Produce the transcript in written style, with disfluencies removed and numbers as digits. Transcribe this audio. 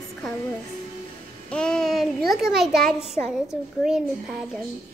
Colors. And look at my daddy's shirt. It's a green pattern.